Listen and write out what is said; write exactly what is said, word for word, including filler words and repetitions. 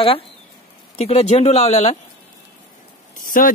बघा, तिकडे झेंडू लावलेला आहे. सहज.